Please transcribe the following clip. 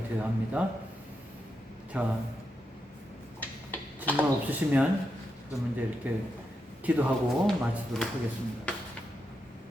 되어야 합니다. 자, 질문 없으시면 그러면 이제 이렇게 기도하고 마치도록 하겠습니다.